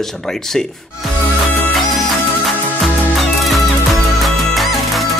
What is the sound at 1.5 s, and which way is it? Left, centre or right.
Music, left.